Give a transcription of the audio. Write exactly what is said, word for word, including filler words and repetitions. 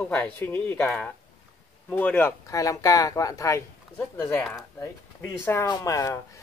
Không phải suy nghĩ gì cả, mua được hai mươi lăm k các bạn thay rất là rẻ. Đấy, vì sao mà